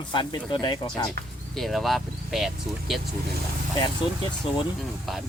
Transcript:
ฝันเป็นตัวใดก็ครับ เจรว่าเป็น8070นี่ล่ะ 8070 ฝัน